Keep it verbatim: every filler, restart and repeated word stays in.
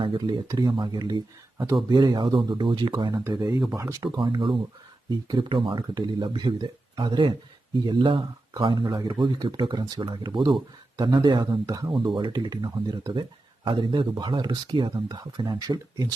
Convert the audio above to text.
ಆಗಿರಲಿ, ಎಥೆರಿಯಮ್ ಆಗಿರಲಿ, ಅಥವಾ ಬೇರೆ ಯಾವುದೋ ಒಂದು ಡೋಜಿ ಕಾಯಿನ್ ಅಂತ ಇದೆ. ಈಗ ಬಹಳಷ್ಟು ಕಾಯಿನ್ಗಳು ಈ ಕ್ರಿಪ್ಟೋ ಮಾರುಕಟ್ಟೆಯಲ್ಲಿ ಲಭ್ಯವಿದೆ. ಆದರೆ ಈ ಎಲ್ಲ ಕಾಯಿನ್ಗಳಾಗಿರ್ಬೋದು, ಈ ಕ್ರಿಪ್ಟೋ ಕರೆನ್ಸಿಗಳಾಗಿರ್ಬೋದು, ತನ್ನದೇ ಆದಂತಹ ಒಂದು ವಾಲಟಿಲಿಟಿನ ಹೊಂದಿರುತ್ತದೆ. ಆದ್ದರಿಂದ ಇದು ಬಹಳ ರಿಸ್ಕಿ ಆದಂತಹ ಫಿನಾನ್ಷಿಯಲ್.